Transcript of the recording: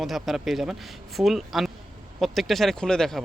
মধ্যে আপনারা পেয়ে যাবেন। ফুল প্রত্যেকটা শাড়ি খুলে দেখাবো।